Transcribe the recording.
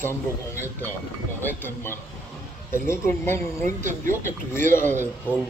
Con este hermano. El otro hermano no entendió que estuviera por